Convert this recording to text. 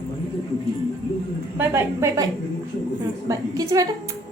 Bye bye bye bye bye. Kichu beta.